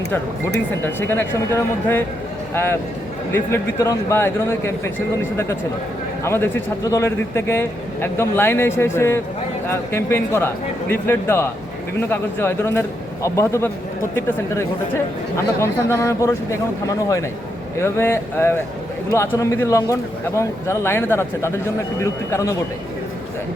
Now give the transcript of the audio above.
Centre, voting centre, সেখানে 100 মিটারের মধ্যে লিফলেট বিতরণ বা এই ধরনের ক্যাম্পেইন, সেগুলো নিষেধাজ্ঞা ছিল। আমরা দেখছি ছাত্রদলের দিক থেকে একদম লাইনে এসে এসে ক্যাম্পেইন করা, লিফলেট দেওয়া, বিভিন্ন কাগজ দেওয়া, এই ধরনের অব্যাহত প্রত্যেকটা সেন্টারে ঘটেছে। আমরা কনসার্ন জানানোর পরও সেটা এখনও থামানো হয় নাই। এভাবে এগুলো আচরণবিধির লঙ্ঘন এবং যারা লাইনে দাঁড়াচ্ছে তাদের জন্য একটি বিরক্তির কারণও বটে।